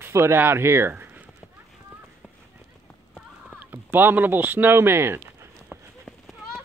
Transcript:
Foot out here. Abominable snowman.